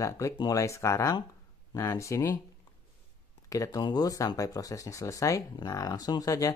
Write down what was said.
Klik mulai sekarang. Nah, di sini kita tunggu sampai prosesnya selesai. Nah, langsung saja.